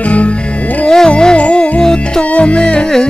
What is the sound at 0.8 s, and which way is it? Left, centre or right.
Music, centre.